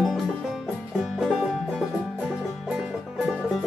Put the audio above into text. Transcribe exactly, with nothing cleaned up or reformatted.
(no speech)